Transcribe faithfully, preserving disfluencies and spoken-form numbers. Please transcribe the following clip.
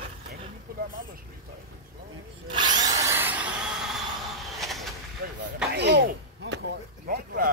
Ain't let me pull out my little street fighter. Straight right here. Oh! Drunk driver.